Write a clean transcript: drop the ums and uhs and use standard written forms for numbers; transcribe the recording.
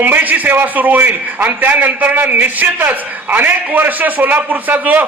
मुंबईची सेवा सुरू होईल आणि त्यानंतर निश्चितच अनेक वर्ष सोलापूरचा जो.